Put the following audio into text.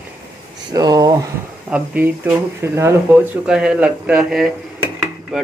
सो अभी तो फ़िलहाल हो चुका है लगता है।